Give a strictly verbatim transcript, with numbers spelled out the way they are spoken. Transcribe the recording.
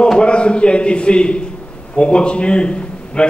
Voilà ce qui a été fait. On continue.